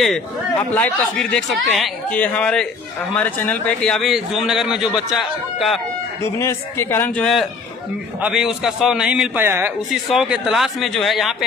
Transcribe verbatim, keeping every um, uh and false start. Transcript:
आप लाइव तस्वीर देख सकते हैं कि हमारे हमारे चैनल पे कि अभी डोमनगर में जो बच्चा का डूबने के कारण जो है अभी उसका शव नहीं मिल पाया है, उसी शव के तलाश में जो है यहाँ पे।